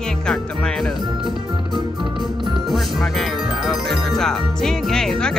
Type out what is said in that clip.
Hancock to line up. Where's my games? Up at the top. 10 games. I